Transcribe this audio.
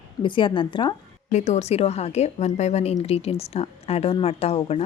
ಬಿಸಿಯಾದ ನಂತರ ಇಲ್ಲಿ ತೋರಿಸಿರೋ ಹಾಗೆ one by one ಇಂಗ್ರೀಡಿಯೆಂಟ್ಸ್ನ add on ಮಾಡ್ತಾ ಹೋಗೋಣ.